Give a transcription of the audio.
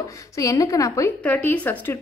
So என்னக்கு நான் போய் 30 சப்ஸ்டியூட்.